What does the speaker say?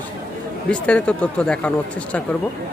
বিস্তারিত তথ্য দেখানোর চেষ্টা করব।